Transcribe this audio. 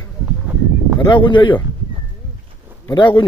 Nataka kunywa hiyo. Nataka kunywa.